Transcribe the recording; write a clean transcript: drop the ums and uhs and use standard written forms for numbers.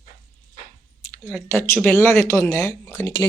ರಡ್ಡಚ್ಚು ಬೆಲ್ಲ ದೆತ್ತೊಂದೆ ಬೊಕ ನಿಕ್ಲೆ.